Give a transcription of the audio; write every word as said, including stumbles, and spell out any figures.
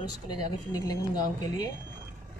उसको ले जाके फिर निकलेंगे हम गांव के लिए।